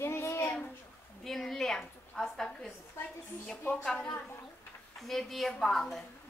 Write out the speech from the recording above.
Din lemn. Din lemn. Asta când? În epoca medievală.